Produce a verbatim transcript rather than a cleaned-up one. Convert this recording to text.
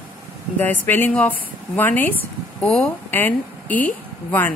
The spelling of one is O N E one.